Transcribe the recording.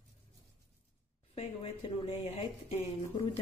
Kafeega weetan uu leeyahay huruuda.